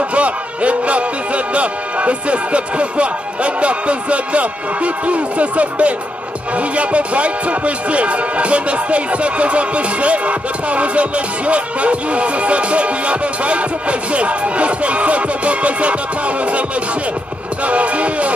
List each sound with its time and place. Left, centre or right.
0.1 s a man's voice: right
17.6 s a man's voice: right